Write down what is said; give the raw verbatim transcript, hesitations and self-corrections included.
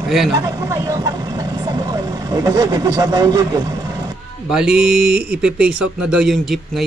Ayan o. Bakit po kayo, bakit ipa-isa doon? Eh kasi pipisa na yung jeep eh. Bali, ipe-phase out na daw yung jeep ngayon.